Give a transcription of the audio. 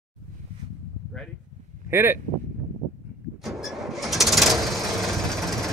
Ready? Hit it.